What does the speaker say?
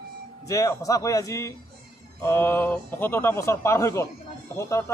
যে সঁচাকৈ আজি 75টা বছৰ পাৰ হৈ গ'ল। 75টা।